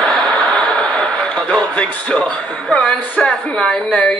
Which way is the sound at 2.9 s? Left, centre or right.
Left.